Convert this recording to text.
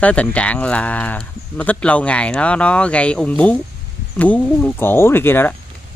Tới tình trạng là nó tích lâu ngày nó gây ung bướu, bướu cổ này kia đó đó.